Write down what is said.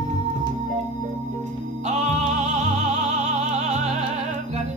I've got